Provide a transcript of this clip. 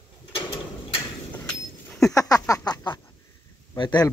Ahí está el.